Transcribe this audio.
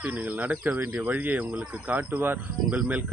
நீங்கள் நடக்க வேண்டிய வழியை உங்களுக்கு காட்டுவார். உங்கள் மேல்.